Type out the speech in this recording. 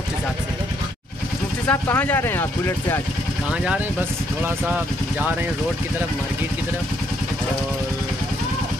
मुफ्ती साहब से। मुफ्ती साहब कहाँ जा रहे हैं आप बुलेट से आज? कहाँ जा रहे हैं? बस थोड़ा सा जा रहे हैं रोड की तरफ, मार्केट की तरफ। और।